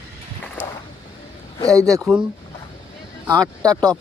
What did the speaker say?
এই দেখুন 8টা টপ।